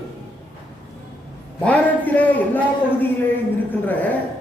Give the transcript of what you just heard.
பாரதத்திலே எல்லா பகுதியிலேயும் இருக்கின்ற